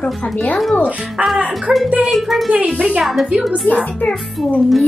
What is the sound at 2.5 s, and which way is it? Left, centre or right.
Speech, right.